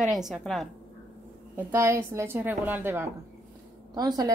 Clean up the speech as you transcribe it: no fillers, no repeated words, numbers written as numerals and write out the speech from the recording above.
Diferencia, claro. Esta es leche regular de vaca. Entonces le